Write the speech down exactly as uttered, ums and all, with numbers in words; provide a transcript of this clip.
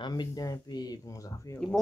Mettre dans un peu bon affaires. Li bon.